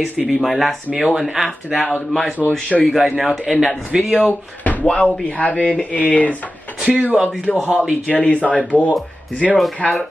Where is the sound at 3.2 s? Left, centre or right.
Centre.